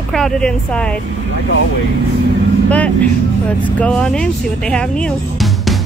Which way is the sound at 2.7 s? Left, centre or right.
Centre.